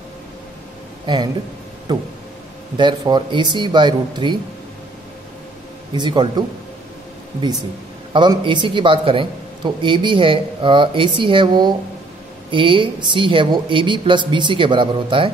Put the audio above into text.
and 2. Therefore AC by root 3 is equal to BC. अब हम AC की बात करें तो AB है, AC है वो AB plus BC के बराबर होता है।